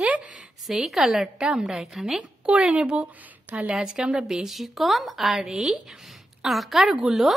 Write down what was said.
সেই কালারটা আমরা এখানে করে নেব। তাহলে আজকে আমরা বেশি কম আর এই আকারগুলো।